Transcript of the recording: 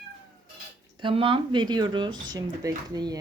Tamam, veriyoruz. Şimdi bekleyin.